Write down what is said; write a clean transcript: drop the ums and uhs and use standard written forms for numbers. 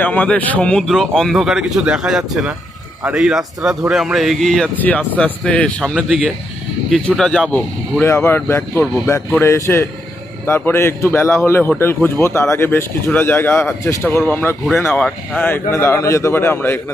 আমাদের সমুদ্র অন্ধকারে কিছু দেখা যাচ্ছে না, আর এই রাস্তাটা ধরে আমরা এগিয়ে যাচ্ছি আস্তে আস্তে সামনের দিকে। কিছুটা যাব, ঘুরে আবার ব্যাক করব। ব্যাক করে এসে তারপরে একটু বেলা হলে হোটেল খুঁজবো। তার আগে বেশ কিছুটা জায়গা চেষ্টা করবো আমরা ঘুরে নেওয়ার। হ্যাঁ, এখানে দাঁড়ানো যেতে পারে, আমরা এখানে।